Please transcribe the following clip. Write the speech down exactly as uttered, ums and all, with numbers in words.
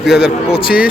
দুই হাজার পঁচিশ।